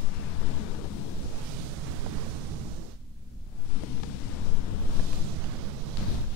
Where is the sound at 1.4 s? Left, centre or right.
Right.